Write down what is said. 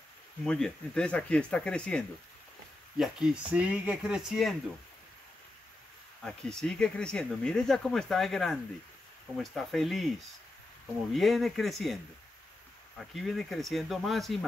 Muy bien, entonces aquí está creciendo. Y aquí sigue creciendo. Aquí sigue creciendo. Mire ya cómo está de grande, cómo está feliz, cómo viene creciendo. Aquí viene creciendo más y más.